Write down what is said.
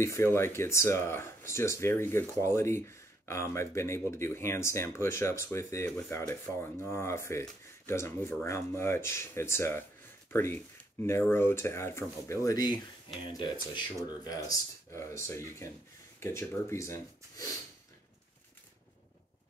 Feel like it's just very good quality. I've been able to do handstand push-ups with it without it falling off. It doesn't move around much. It's pretty narrow to add for mobility, and it's a shorter vest, so you can get your burpees in.